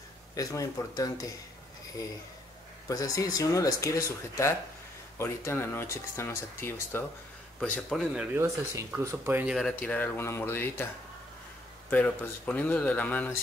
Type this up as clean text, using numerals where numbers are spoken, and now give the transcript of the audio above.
Es muy importante, pues así, si uno las quiere sujetar, ahorita en la noche que están más activos todo, pues se ponen nerviosas e incluso pueden llegar a tirar alguna mordidita. Pero pues poniéndole la mano así.